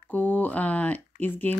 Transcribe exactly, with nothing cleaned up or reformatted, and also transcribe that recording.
को इस गेम।